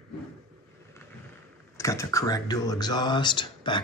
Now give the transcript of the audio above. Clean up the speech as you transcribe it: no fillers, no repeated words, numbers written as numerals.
It's got the correct dual exhaust, back